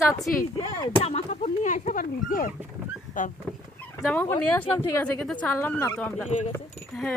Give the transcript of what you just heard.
যাচ্ছি। জামা কাপড় নিয়ে আসে আবার ভিজে। জামা কাপড় নিয়ে আসলাম ঠিক আছে, কিন্তু ছাড়লাম না তো আমরা। হ্যাঁ।